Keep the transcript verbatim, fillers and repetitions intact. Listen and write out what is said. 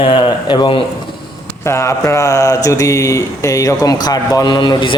এবং আপনারা যদি এইরকম খাট বা অন্যান্য ডিজাইন।